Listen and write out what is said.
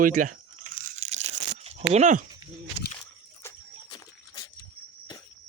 Itla. Jokon no.